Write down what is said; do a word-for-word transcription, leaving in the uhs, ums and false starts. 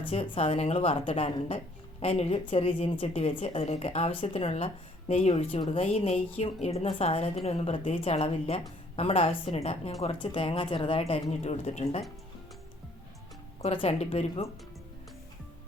കുറച്ച് സാധനങ്ങൾ വറുത്തിടാനുണ്ട്. അതിനൊരു ചെറിയ ചീനിച്ചട്ടി വെച്ച് അതിലേക്ക് ആവശ്യത്തിനുള്ള നെയ്യ് ഒഴിച്ചു കൊടുക്കുക. ഈ നെയ്ക്കും ഇടുന്ന സാധനത്തിനൊന്നും പ്രത്യേകിച്ച് അളവില്ല, നമ്മുടെ ആവശ്യത്തിനിടാം. ഞാൻ കുറച്ച് തേങ്ങ ചെറുതായിട്ട് അരിഞ്ഞിട്ട് കൊടുത്തിട്ടുണ്ട്. കുറച്ച് അണ്ടിപ്പരിപ്പും.